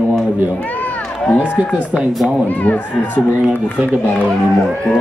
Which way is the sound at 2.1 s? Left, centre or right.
Centre.